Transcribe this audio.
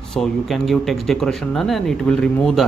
So you can give text decoration none and it will remove the